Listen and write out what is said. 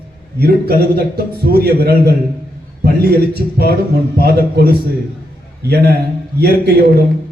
இருட்கதவு தட்டும் சூரிய விரல்கள், பள்ளி எழுச்சி பாடும் உன் பாதக் கொலுசு என இயற்கையோடும்.